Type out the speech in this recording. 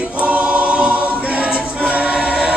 All gets.